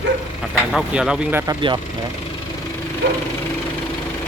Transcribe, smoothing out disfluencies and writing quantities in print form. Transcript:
อาการเข้าเกียร์แล้ววิ่งได้แป๊บเดียวนะครับ